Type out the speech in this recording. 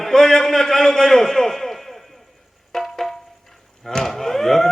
તો યજ્ઞ ચાલુ કર્યો. હા, યજ્ઞ.